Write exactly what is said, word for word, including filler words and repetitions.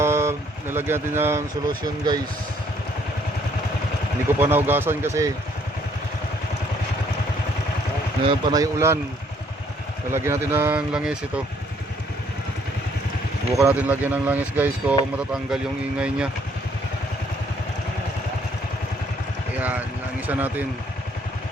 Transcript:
Uh, nalagyan natin ng solution guys. Hindi ko pa naugasan kasi na panay ulan. Lalagyan natin ng langis ito. Subukan natin lagyan ng langis guys kung matatanggal yung ingay niya. Ayan, langisan natin.